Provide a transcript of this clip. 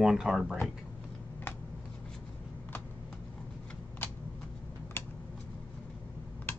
One card break.